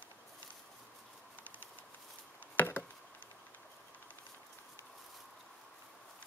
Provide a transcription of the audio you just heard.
(no speech)